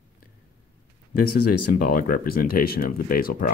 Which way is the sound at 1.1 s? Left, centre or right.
Left.